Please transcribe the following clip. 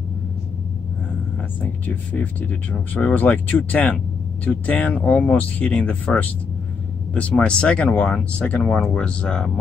I think 250 to 2, so it was like 210. 210, almost hitting the first. This is my second one. Second one was